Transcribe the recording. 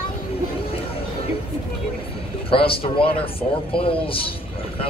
Across the water, four poles. Across.